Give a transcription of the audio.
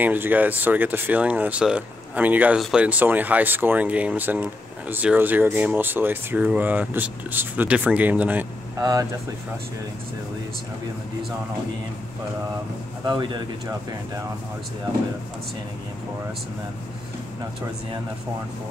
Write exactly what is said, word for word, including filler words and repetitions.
Did you guys sort of get the feeling? It's a, I mean, you guys have played in so many high-scoring games and a zero zero game most of the way through. Uh, just, just a different game tonight. Uh, definitely frustrating to say the least. You know, being in the D zone all game, but um, I thought we did a good job bearing down. Obviously, that played an outstanding game for us, and then you know, towards the end, that four on four.